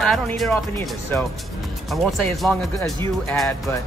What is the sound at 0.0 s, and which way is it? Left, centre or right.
Speech, centre.